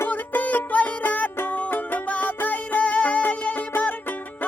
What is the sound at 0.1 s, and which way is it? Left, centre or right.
Music, left.